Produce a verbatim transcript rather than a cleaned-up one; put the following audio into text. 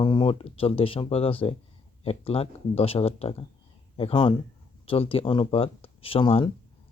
মোট চলতি সম্পদ আছে এক লাখ দশ হাজার টাকা। এখন চলতি অনুপাত সমান।